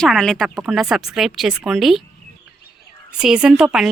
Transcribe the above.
ఛానల్ని తప్పకుండా సబ్స్క్రైబ్ చేసుకోండి. సీజన్తో పని.